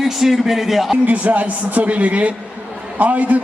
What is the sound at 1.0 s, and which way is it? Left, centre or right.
A man's voice, right.